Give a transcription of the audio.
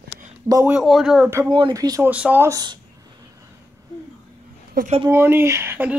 But we order a pepperoni pizza with sauce. With pepperoni, and this.